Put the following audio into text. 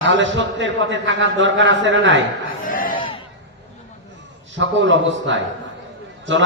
তাহলে সত্যের পথে থাকার দরকার আছে না নাই? সকল অবস্থায়। চলা।